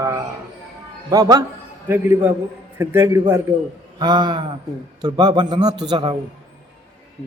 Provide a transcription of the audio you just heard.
बाबा. दगडी बाबू, दगडी बारगाव. हा, तर बाबांना नातू झाला हो.